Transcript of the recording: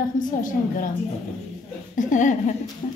25 غرام.